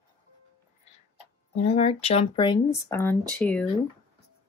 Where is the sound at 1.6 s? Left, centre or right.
Centre.